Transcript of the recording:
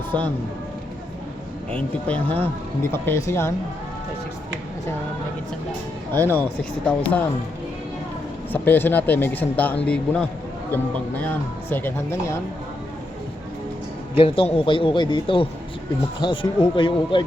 San? 90 pa yan ha. Hindi pa peso yan. 60. Nasa mahigit 100. Ayun o, 60,000. Sa peso natin, may 100,000 na. Yung bag na yan. Second hand lang yan. Ganitong ukay-ukay dito. Ibang klaseng ukay-ukay.